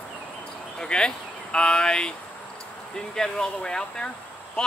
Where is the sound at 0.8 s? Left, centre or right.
Centre.